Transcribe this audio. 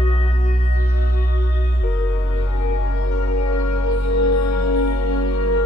(no speech)